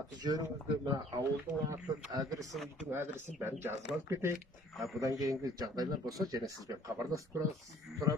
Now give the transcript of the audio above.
Аты жөніңізді, мына ауылдың атын, адресін, үйдің адресін, бәрін жазып алып кетейік. Бұдан кейінгі жағдайлар болса, және сізбен хабарласып тұрамыз.